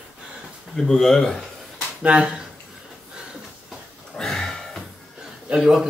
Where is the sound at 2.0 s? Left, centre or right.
Centre.